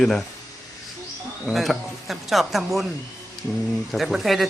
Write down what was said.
นะ ชอบทำบุญ ครับผม แต่ไม่เคยได้